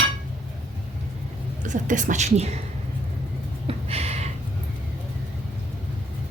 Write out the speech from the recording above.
Зате смачні.